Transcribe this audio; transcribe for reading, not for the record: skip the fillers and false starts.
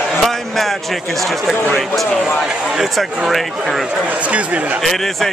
My magic is just a great team. It's a great group. Excuse me. It is a